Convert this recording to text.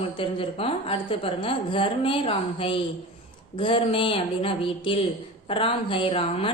உங்களுக்கு தெரிஞ்சிருக்கும். அடுத்து பாருங்க, கர்மே ராம் ஹை. கர்மே அப்படின்னா வீட்டில், ராம் ஹை ராமன்.